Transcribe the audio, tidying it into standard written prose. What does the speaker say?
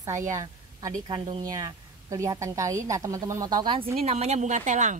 Saya adik kandungnya kelihatan kali. Nah, teman-teman mau tahu kan, sini namanya bunga telang.